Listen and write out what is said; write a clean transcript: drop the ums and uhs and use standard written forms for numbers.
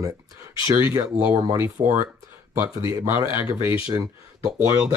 Sure, you get lower money for it, but for the amount of aggravation, the oil that